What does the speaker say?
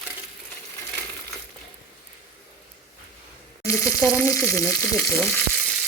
ಒಂದು ಕುಕ್ಕರನ್ನು ಇಟ್ಟಿದ್ದೇನೆ, ಇಟ್ಟುಬಿಟ್ಟು.